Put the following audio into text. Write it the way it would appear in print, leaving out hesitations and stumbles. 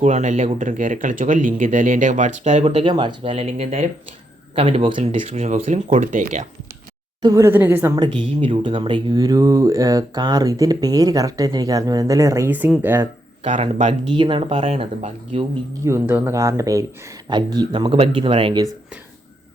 കൂളാണ്. എല്ലാ കൂട്ടരും കയറി കളിച്ചോക്കെ. ലിങ്ക് എന്തായാലും എന്റെ വാട്സപ്പ് ചാനൽ കൊടുത്തേക്കാം. WhatsApp channel link എന്തായാലും കമൻറ്റ് ബോക്സിലും ഡിസ്ക്രിപ്ഷൻ ബോക്സിലും കൊടുത്തേക്കാം. അതുപോലെ തന്നെ ഗൈസ്, നമ്മുടെ ഗെയിമിലോട്ട് നമ്മുടെ ഈ ഒരു കാർ, ഇതിന്റെ പേര് കറക്റ്റായിട്ട് എനിക്ക് അറിഞ്ഞു. എന്തായാലും റേസിംഗ് കാറാണ്, ബഗ്ഗി എന്നാണ് പറയണത്. ബഗ്ഗിയോ ബിഗ്ഗിയോ എന്തോന്ന കാറിന്റെ പേര്. ബഗ്ഗി, നമുക്ക് ബഗ്ഗി എന്ന് പറയാം ഗൈസ്.